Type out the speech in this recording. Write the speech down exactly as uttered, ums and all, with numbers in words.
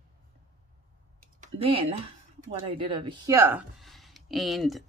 Then what I did over here, and